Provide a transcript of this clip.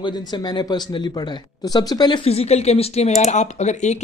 जिनसे मैंने पर्सनली पढ़ा है। तो सबसे पहले फिजिकल केमिस्ट्री में यार आप अगर एक